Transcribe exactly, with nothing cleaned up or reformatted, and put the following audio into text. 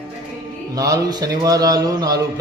నాలుగు శనివారాలు నాలుగు.